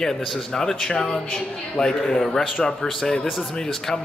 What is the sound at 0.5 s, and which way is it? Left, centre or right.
Speech, centre.